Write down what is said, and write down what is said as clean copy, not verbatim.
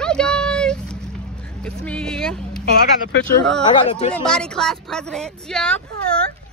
Hi guys, it's me. Oh, I got the picture. I got the picture. Student body class president. Yeah, per.